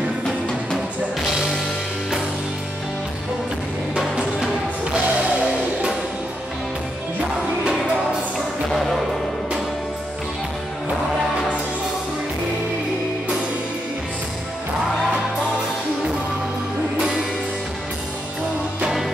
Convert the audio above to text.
(no speech)